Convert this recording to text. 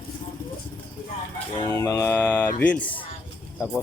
Yung mga grills. Tapos